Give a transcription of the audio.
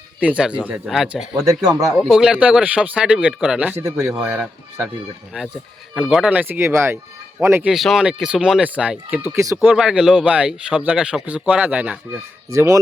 তিন চারজন। তিন চারজন। আচ্ছা। ওদেরকেও আমরা ওগুলার তো একবার সব সার্টিফিকেট করা না? নিশ্চিত করি হয়, এরা সার্টিফিকেট। আচ্ছা, আর ঘটনা হচ্ছে কি ভাই, অনেকে অনেক কিছু মনে চায়, কিন্তু কিছু করবার গেলেও ভাই সব জায়গায় সব কিছু করা যায় না। ঠিক আছে। যেমন।